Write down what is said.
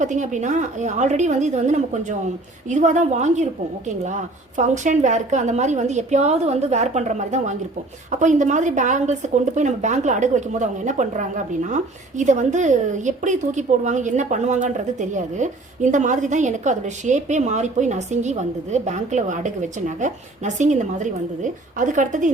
பார்த்திங்க அப்படின்னா ஆல்ரெடி வந்து இது வந்து நம்ம கொஞ்சம் இதுவாக தான் வாங்கியிருப்போம், ஓகேங்களா? ஃபங்க்ஷன் வேருக்கு அந்த மாதிரி வந்து எப்பயாவது வந்து வேர் பண்ணுற மாதிரி தான் வாங்கியிருப்போம். அப்போ இந்த மாதிரி பேங்கிள்ஸை கொண்டு போய் நம்ம பேங்க்கில் அடகு வைக்கும் போது அவங்க என்ன பண்ணுறாங்க அப்படின்னா, இதை வந்து எப்படி தூக்கி போடுவாங்க, என்ன பண்ணுவாங்கன்றது தெரியாது. இந்த மாதிரி தான் எனக்கு அதோட ஷேப்பே மாறி போய் நசுங்கி வந்தது. பேங்க்கில் அடகு வச்ச நகை நசுங்கி இந்த மாதிரி வந்தது. அதுக்கு அடுத்தது.